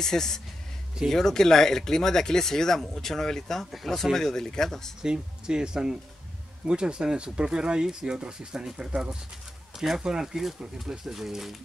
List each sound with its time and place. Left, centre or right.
0.0 s speech: centre
5.0 s speech: centre
11.1 s speech: centre